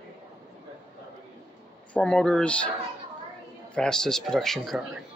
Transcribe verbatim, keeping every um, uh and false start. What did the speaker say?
Four motors, fastest production car.